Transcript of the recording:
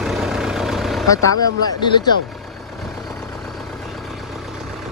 28 em lại đi lấy chồng.